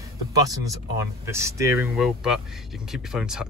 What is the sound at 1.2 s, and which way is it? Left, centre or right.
Speech, centre.